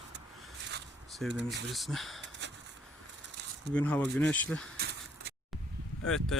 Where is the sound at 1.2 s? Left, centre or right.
Right.